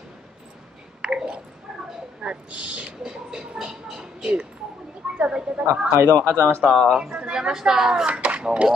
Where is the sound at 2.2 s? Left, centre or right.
Right; by 4.3 s centre.